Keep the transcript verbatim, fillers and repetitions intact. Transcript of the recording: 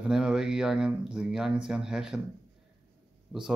פון אים אוועקגעגאנגען, זענען געגאנגען צו אן העכערן, וואס.